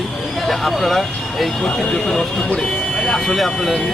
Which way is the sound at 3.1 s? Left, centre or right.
Centre.